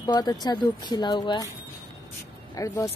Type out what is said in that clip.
बहुत अच्छा धूप खिला हुआ है और बहुत।